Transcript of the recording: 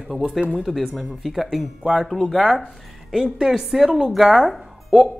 Eu gostei muito desse, mas fica em quarto lugar. Em terceiro lugar, o